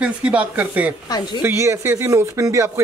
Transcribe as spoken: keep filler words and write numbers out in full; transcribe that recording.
Pins की बात करते हैं हाँ जी। तो ये ऐसी ऐसी नोज पिन भी आपको।